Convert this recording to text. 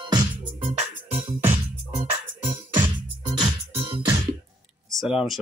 السلام.